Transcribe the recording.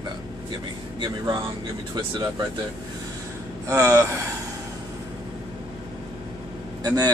No, get me wrong, get me twisted up right there. And then.